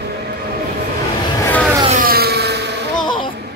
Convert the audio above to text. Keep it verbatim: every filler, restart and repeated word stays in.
Oh.